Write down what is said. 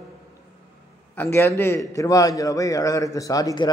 அங்கேருந்து திருமாலஞ்சில் போய் அழகருக்கு சாதிக்கிறார்.